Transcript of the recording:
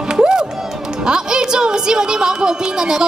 好，预祝我们西门町芒果冰呢能够。